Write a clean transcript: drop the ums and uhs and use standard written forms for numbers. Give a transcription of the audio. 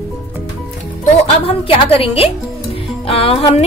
तो अब हम क्या करेंगे, हमने